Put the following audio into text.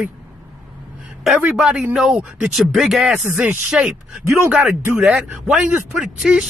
Everybody know that your big ass is in shape. You don't got to do that. Why you just put a t-shirt?